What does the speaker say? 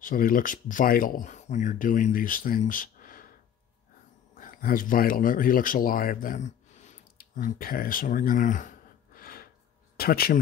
So he looks vital when you're doing these things. That's vital. He looks alive then. Okay, so we're going to touch him.